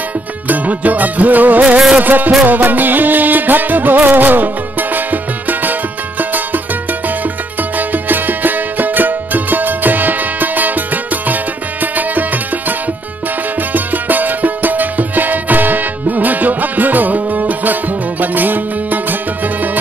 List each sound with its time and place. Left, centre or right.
0.5 s music: right
7.7 s music: right